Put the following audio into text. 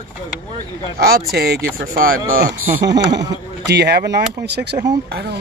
I'll take it for $5. Do you have a 9.6 at home? I don't.